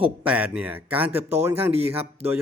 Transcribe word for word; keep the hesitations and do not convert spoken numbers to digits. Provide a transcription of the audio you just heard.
หกแปด เนี่ยการเติบโตค่อนข้างดีครับโดย